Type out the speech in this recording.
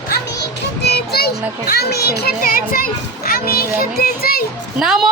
আমি খেতে চাই, রান্না করছে আমি হচ্ছে যে খেতে চাই, আমি খেতে চাই। না।